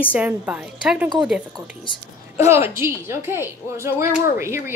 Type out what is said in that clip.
Stand by. Technical difficulties. Oh, geez. Okay. Well, so where were we? Here we